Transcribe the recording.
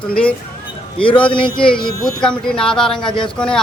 ఈ రోజు నుంచి ఈ బూత్ కమిటీని ఆధారంగా చేసుకొని.